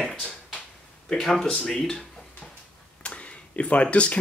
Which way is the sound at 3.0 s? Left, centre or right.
Left.